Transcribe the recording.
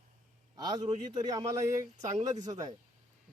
आज रोजी तरी आम्हाला हे चांगलं दिसत आहे.